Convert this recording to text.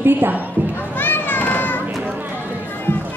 Tita.